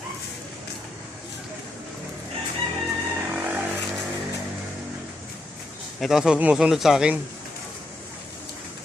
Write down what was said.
Ito ang sumusunod sa akin.